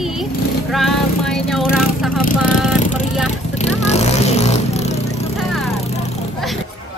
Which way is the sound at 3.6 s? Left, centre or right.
Left.